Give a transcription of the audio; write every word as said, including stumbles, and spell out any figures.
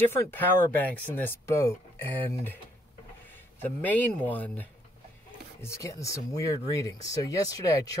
Different power banks in this boat, and the main one is getting some weird readings. So yesterday I charged